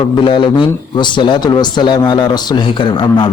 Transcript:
రబ్బిల్ ఆలమీన్ వస్సలాతు వస్సలాము అలా రసూలిహిల్ కరీం. అమ్మా.